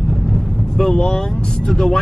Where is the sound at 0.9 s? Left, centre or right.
Left.